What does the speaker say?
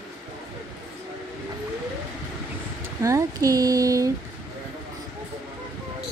Okay.